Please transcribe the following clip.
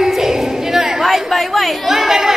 Change. You know, like One by one. One by one.